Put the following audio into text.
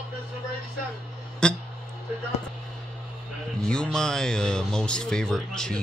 You my most favorite cheese.